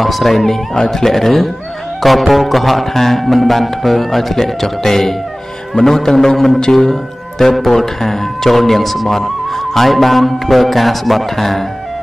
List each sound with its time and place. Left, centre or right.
0.0 s speech: centre
6.8 s music: centre
7.5 s speech: centre